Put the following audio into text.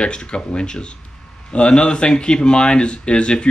Extra couple inches. Another thing to keep in mind is if